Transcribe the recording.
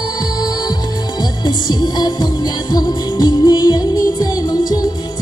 我的心儿碰呀碰，音乐有你在梦中。